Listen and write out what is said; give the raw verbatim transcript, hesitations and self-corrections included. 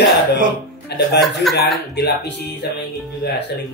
Dong. Ada baju kan dilapisi sama ini juga selimut.